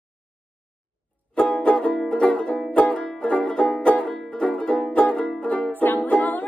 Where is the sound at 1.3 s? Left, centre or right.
Left.